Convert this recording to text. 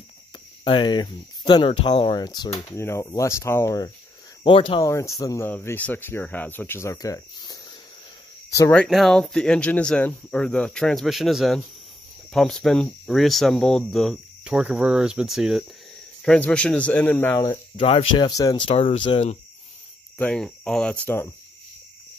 a thinner tolerance, or, you know, less tolerant, more tolerance than the V6 gear has, which is okay. So right now, the engine is in, or the transmission is in, pump's been reassembled, the torque converter has been seated, transmission is in and mounted, drive shaft's in, starter's in, thing, all that's done.